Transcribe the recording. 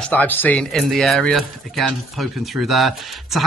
I've seen in the area. Again, poking through there. To